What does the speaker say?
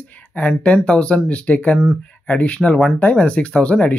and 10,000 is taken additional one time and 6,000 additional.